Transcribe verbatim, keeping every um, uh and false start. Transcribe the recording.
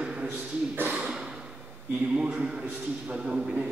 Простили или можем простить в одно мгновение.